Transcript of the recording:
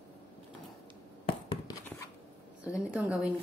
So, ganito ang gawin.